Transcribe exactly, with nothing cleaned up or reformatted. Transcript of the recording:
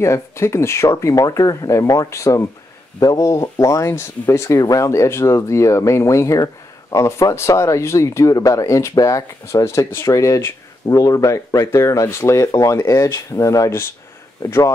Yeah, I've taken the Sharpie marker and I marked some bevel lines basically around the edges of the uh, main wing here. On the front side, I usually do it about an inch back, so I just take the straight edge ruler back right there and I just lay it along the edge, and then I just draw.